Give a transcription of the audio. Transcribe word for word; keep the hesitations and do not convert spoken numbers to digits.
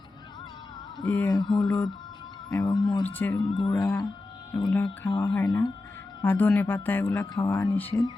ইয়ে হলুদ এবং মরিচের গুঁড়া এগুলো খাওয়া হয় না, বা ধনে পাতা এগুলো খাওয়া নিষেধ।